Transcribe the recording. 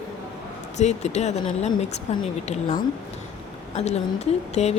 சேர்த்துட்டு அதை நல்லா மிக்ஸ் பண்ணி விட்டுடலாம். அதில் வந்து தேவை.